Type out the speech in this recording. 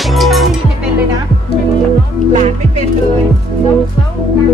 เด็กที่บ้านไม่มีใครเป็นเลยนะ หลานไม่เป็นเลย